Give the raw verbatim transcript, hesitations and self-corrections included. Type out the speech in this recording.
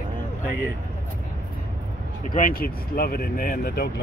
Thank you. The grandkids love it in there and the dog.